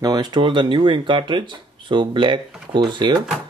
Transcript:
Now install the new ink cartridge. So black goes here.